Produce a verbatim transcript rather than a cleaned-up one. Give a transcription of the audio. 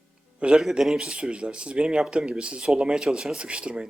Özellikle deneyimsiz sürücüler, siz benim yaptığım gibi sizi sollamaya çalışanı sıkıştırmayın.